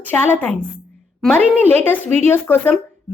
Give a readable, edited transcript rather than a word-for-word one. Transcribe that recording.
చాలా thanks. మరిన్ని latest videos కోసం.